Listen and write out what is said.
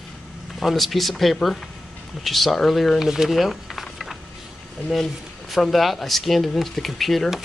On this piece of paper, which you saw earlier in the video. And then from that, I scanned it into the computer.